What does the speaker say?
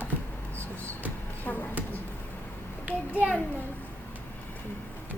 Sus. Tamam. Gece annem.